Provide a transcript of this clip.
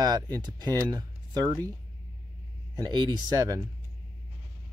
That into pin 30 and 87.